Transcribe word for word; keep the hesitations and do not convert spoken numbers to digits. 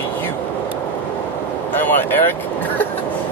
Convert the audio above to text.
You. I want Eric.